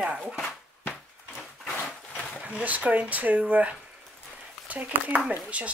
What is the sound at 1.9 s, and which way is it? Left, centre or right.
Dog, centre.